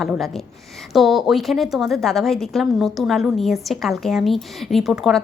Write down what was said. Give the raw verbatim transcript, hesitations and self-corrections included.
ভালো লাগে। তো ওইখানে তোমাদের দাদাভাই দেখলাম নতুন আলু নিয়ে এসছে, কালকে আমি রিপোর্ট করা।